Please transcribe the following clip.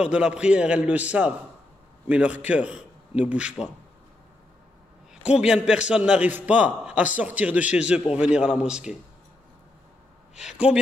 De la prière, elles le savent, mais leur cœur ne bouge pas. Combien de personnes n'arrivent pas à sortir de chez eux pour venir à la mosquée? Combien